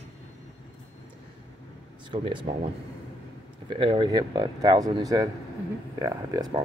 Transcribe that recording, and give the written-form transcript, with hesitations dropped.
It's gonna be a small one. If it already hit, what, 1,000 you said? Mm-hmm. Yeah, it'd be a small